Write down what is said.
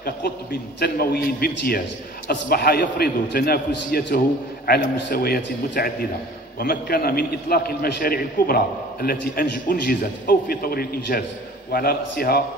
كقطب تنموي بامتياز، أصبح يفرض تنافسيته على مستويات متعددة، ومكن من إطلاق المشاريع الكبرى التي أنجزت أو في طور الإنجاز، وعلى رأسها.